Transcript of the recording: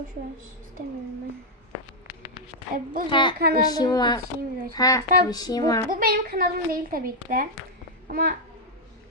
Boş ver. İstemiyorum ben. Bugün kanalım için video çekiyoruz. Tabii Bir şey var. Bu benim kanalım değil tabii ki de. Ama.